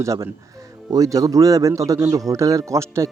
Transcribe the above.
যাবেন। ওই যত দূরে যাবেন তত কিন্তু হোটেলের কস্টটা।